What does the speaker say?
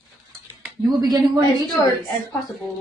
You will be getting one of each of As dark these. as possible.